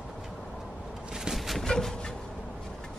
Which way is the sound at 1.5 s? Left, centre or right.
Centre.